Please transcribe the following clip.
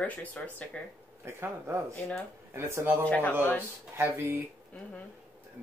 Grocery store sticker. It kind of does. You know? And it's another one of those heavy. Mm-hmm.